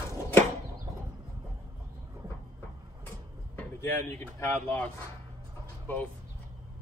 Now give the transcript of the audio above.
And again, you can padlock both.